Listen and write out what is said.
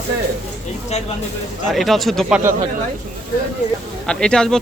আর এটা হচ্ছে দোপাট্টা থাকবে। আর এটা আসবে।